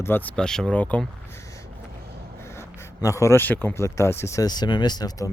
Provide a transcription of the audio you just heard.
21 роком. На хорошій комплектації. Це семимісний автомобіль.